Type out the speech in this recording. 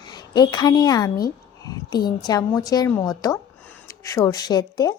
এখানে আমি 3 চামচের মতো সর্ষের তেল।